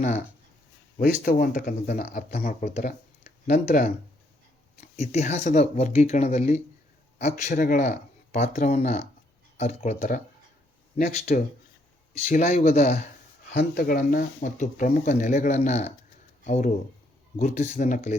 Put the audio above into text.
ವಹಿಸ್ತವು ಅಂತಕ್ಕಂಥದ್ದನ್ನು ಅರ್ಥ ಮಾಡ್ಕೊಳ್ತಾರೆ. ನಂತರ ಇತಿಹಾಸದ ವರ್ಗೀಕರಣದಲ್ಲಿ ಅಕ್ಷರಗಳ ಪಾತ್ರವನ್ನು ಅರ್ಥಕೊಳ್ತಾರೆ. ನೆಕ್ಸ್ಟ್ ಶಿಲಾಯುಗದ ಹಂತಗಳನ್ನು ಮತ್ತು ಪ್ರಮುಖ ನೆಲೆಗಳನ್ನು ಅವರು ಗುರುತಿಸೋದನ್ನು.